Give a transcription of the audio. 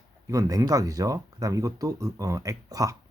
이건 냉각이죠. 그 다음 이것도 액화.